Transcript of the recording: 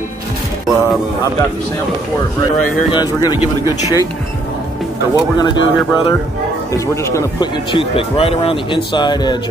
I've got the sample for it right here, guys. We're going to give it a good shake. So what we're going to do here, brother, is we're just going to put your toothpick right around the inside edge.